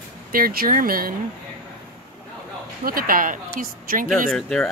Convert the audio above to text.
They're German. Look at that. He's drinking. No, they're.